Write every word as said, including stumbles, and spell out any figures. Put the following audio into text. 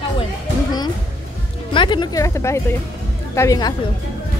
Está bueno. Uh-huh. Más que no quiero este pedacito yo. Está bien ácido.